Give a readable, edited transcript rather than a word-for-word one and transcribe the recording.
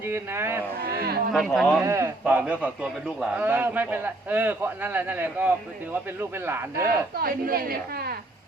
ยืนนะ ก็ขอฝากเนื้อฝากตัวเป็นลูกหลานบ้าน เออไม่เป็นไรเออขอนั่นแหละนั่นแหละก็ถือว่าเป็นลูกเป็นหลานเด้อ สอนพี่เด่นเลยค่ะ